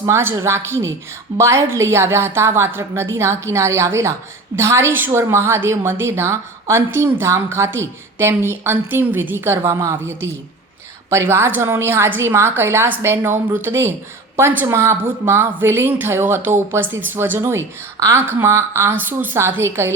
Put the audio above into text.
માં જ રાખીને બાયડ લઈ આવ્યા હતા. વાત્રક નદીના કિનારે આવેલા ધારેશ્વર મહાદેવ મંદિરના અંતિમ ધામ ખાતે તેમની અંતિમ વિધિ કરવામાં આવી હતી. પરિવારજનોની હાજરીમાં કૈલાસબેનનો મૃતદેહ પંચમહાભૂતમાં વિલીન થયો હતો. ઉપસ્થિત સ્વજનોએ આંખમાં આંસુ સાથે.